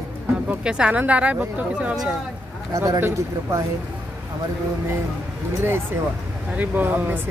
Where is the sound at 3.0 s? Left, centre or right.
Right.